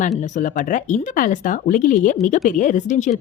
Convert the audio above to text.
சொல்லப்படுற இந்த பேலஸ் தான் உலகிலேயே மிகப்பெரிய ரெசிடென்ஷியல்.